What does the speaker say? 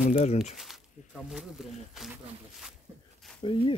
Unde ajunge? E cam urât drumul ăsta, nu prea-mi place. Păi e.